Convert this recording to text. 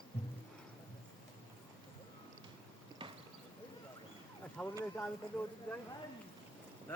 আমি তাহলে ওদিক যাই।